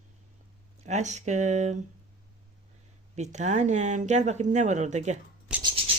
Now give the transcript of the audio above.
Aşkım. Bir tanem. Gel bakayım ne var orada, gel.